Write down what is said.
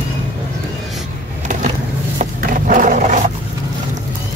(no speech)